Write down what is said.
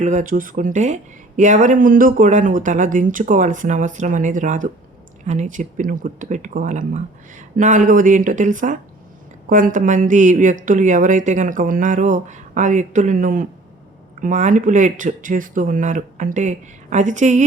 చూసుకుంటే ఎవరి ముందు కూడా నువ్వు తల దించుకోవాల్సిన అవసరం అనేది రాదు అని చెప్పి నువ్వు గుర్తుపెట్టుకోవాలమ్మా. నాలుగవది ఏంటో తెలుసా? కొంతమంది వ్యక్తులు ఎవరైతే కనుక ఉన్నారో ఆ వ్యక్తులు నిన్ను మానిపులేట్ చేస్తూ ఉన్నారు. అంటే అది చెయ్యి.